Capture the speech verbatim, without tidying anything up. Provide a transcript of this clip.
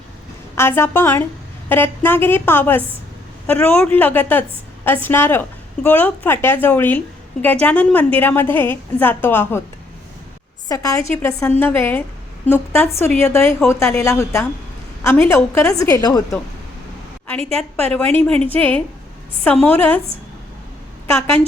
आज आपण रत्नागिरी पावस रोड लगतच असणारं गोळप फाट्याजवळील गजानन मंदिरामध्ये जातो आहोत. सकाळची प्रसन्न वेळ, नुकताच सूर्योदय होत आलेला होता. आम्ही लवकरच गेलो होतो आणि त्यात पर्वणी म्हणजे समोरच काकांची.